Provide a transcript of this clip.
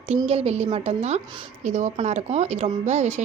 திங்கள் வெள்ளி மட்டும்தான் இது ஓப்பனாக இருக்கும். இது ரொம்ப விசேஷ.